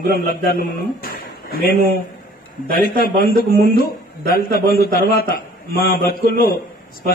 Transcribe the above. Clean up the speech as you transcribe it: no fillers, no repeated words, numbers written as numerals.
ముగ్గురం లబ్ధిదారులు ఉన్నాము. మేము దళిత బంధుకు ముందు, దళిత బంధు తర్వాత మా బతుకుల్లో.